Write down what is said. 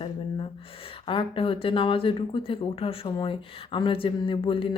ছাড়বেন না। আর একটা হচ্ছে নামাজের রুকু থেকে ওঠার সময় আমরা যেমনি বলি।